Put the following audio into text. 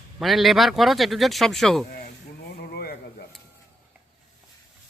মানে লেবার খরচ এ to Z সব সহ। হ্যাঁ, গুণন হলো 1000।